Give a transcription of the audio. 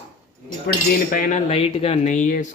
ఇప్పుడు దీనిపైన లైట్గా నెయ్యి.